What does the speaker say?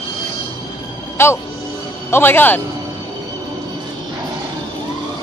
Oh! Oh my god!